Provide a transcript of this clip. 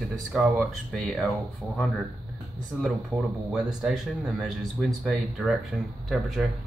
To the Skywatch BL400. This is a little portable weather station that measures wind speed, direction, temperature,